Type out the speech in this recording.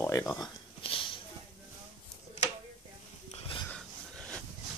Light on.